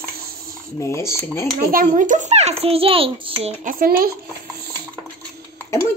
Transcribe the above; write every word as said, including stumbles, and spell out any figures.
Mexe, né? Mas é muito fácil, gente. Essa me... É muito.